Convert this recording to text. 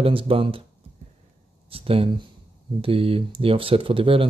Valence band. It's then the offset for the valence.